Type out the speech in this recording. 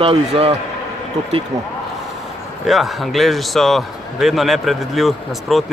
Za to tekmo? Ja, Angleži so vedno nepredvidljiv nasprotnik.